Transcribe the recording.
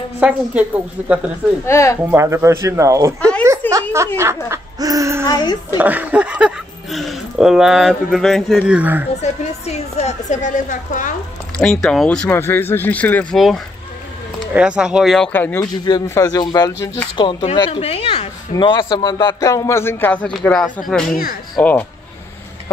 Sabe com o que que eu cicatrizei? É. Pomada vaginal. Aí sim, amiga. Aí sim. Olá, tudo bem, querida? Você precisa... Você vai levar qual? Então, a última vez a gente levou essa Royal Canin, devia me fazer um belo de um desconto, né? Eu também acho. Nossa, mandar até umas em casa de graça pra mim. Acho. Ó.